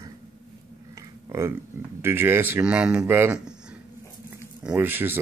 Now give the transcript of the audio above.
Did you ask your mom about it? What did she say?